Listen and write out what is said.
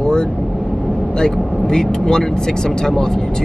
Like, we wanted to take some time off YouTube.